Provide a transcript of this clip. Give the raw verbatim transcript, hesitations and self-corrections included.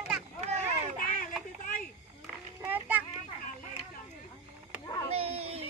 តាលេងទៅស្អី? តា។ មី។